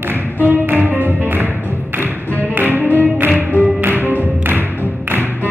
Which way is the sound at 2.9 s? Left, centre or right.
Right.